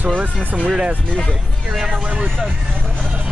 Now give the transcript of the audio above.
So we're listening to some weird ass music.